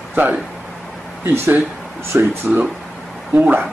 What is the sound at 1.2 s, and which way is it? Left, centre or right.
Speech, right.